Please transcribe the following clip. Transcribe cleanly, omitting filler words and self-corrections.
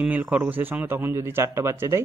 Female খরগোশের সঙ্গে, তখন যদি 4টা বাচ্চা দেয়।